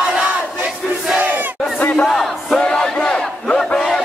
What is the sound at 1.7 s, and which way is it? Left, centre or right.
Battle cry, left.